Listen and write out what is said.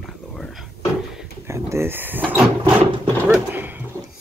My Lord. Got this.